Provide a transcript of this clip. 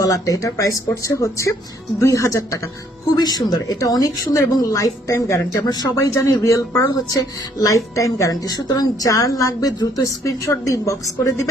গলাটা, এটার প্রাইস পড়ছে হচ্ছে 2000 টাকা। খুবই সুন্দর, এটা অনেক সুন্দর এবং life time guarantee. আমরা সবাই জানি রিয়েল পার্ল হচ্ছে life time guarantee. সুতরাং যার লাগবে দ্রুত স্ক্রিনশট দিয়ে ইনবক্স করে দিবেন।